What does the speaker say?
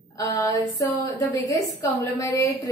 So the biggest conglomerate